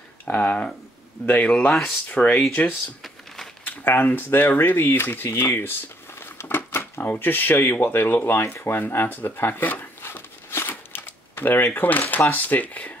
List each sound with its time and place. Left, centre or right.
0.2 s speech: left
3.8 s speech: left
10.5 s a sound: left
11.3 s speech: left